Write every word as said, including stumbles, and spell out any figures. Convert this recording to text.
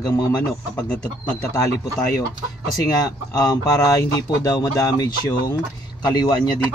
Mga manok kapag nagtatali po tayo. Kasi nga um, para hindi po daw madamage yung kaliwa niya dito.